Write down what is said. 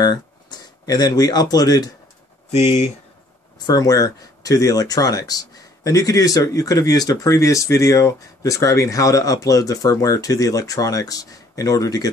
And then we uploaded the firmware to the Eluktronics. And you could have used a previous video describing how to upload the firmware to the Eluktronics in order to get